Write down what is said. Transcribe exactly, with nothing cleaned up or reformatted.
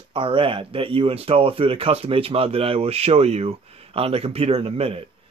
are at that you install through the custom H mod that I will show you on the computer in a minute.